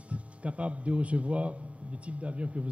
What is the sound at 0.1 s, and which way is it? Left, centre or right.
Speech, right.